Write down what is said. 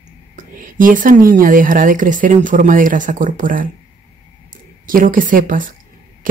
Y esa niña dejará de crecer en forma de grasa corporal. Quiero que sepas que